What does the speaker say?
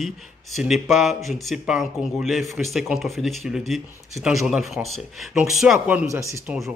Ce n'est pas, je ne sais pas, un Congolais frustré contre Félix qui le dit, c'est un journal français. Donc ce à quoi nous assistons aujourd'hui,